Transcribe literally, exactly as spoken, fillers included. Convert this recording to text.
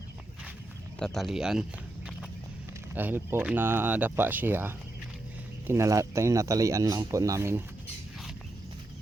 Tatalian. Dahil po nadapa siya, tinala, tinatalian lang po namin.